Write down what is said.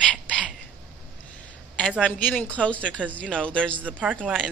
Pat, pat. As I'm getting closer, because, you know, there's the parking lot and